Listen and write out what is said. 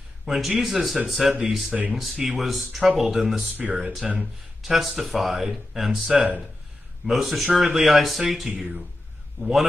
When Jesus had said these things, he was troubled in the spirit, and testified and said, "Most assuredly I say to you, one